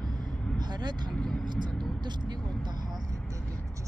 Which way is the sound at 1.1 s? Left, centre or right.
Centre.